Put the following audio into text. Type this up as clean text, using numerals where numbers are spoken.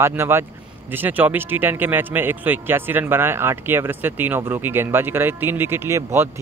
नवाज, जिसने 24 T10 के match में 181 रन बनाए, 8 की एवरेज से 3 ओवरों की गेंदबाजी कराई, 3 विकेट लिए, बहुत।